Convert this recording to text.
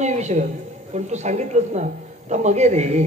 नाही विषय, पण तू सांगितलंच ना तर मगे रे.